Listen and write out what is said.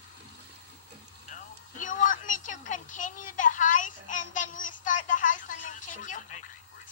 You want me to continue the heist and then restart the heist and then kick you?